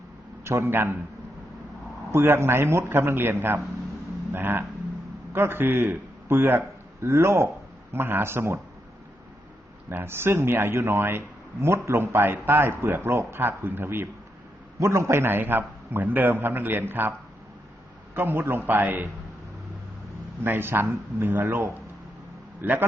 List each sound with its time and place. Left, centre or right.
0.4 s a man's voice: right
2.1 s a man's voice: right
9.9 s a man's voice: right
14.8 s a man's voice: right
20.4 s a man's voice: right